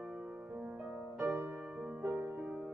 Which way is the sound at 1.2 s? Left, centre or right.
Right.